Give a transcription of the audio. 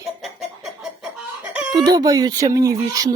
Подобаються мені вічно.